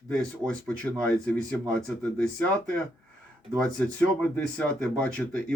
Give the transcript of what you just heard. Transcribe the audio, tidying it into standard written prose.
Десь ось починається 18.10, 27.10, бачите, і.